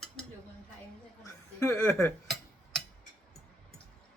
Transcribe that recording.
มันอยู่เมืองไทยไม่ใช่ขนมจีน